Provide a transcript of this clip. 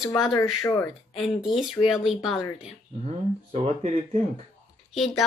Rather short, and this really bothered him. So what did he think? He